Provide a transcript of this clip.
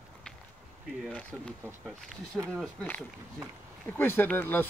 Qui era seduto spesso. Si sedeva spesso qui, sì. E questa era la